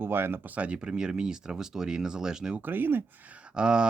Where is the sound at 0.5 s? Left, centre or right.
Centre.